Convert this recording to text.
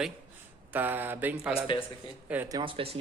Tá bem parado. As peças aqui. É, tem umas pecinhas.